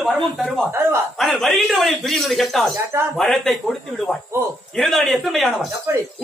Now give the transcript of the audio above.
வரமும் தருவார். ஆனால் வருகின்ற வழியில் துரியன் கேட்டால் வரத்தை கொடுத்து விடுவாய். இருந்தால் எத்தனையானவன்? எப்படி?